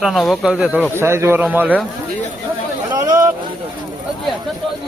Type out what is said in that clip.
વકલ છે, થોડોક સાઈઝ વાળો માલ છે.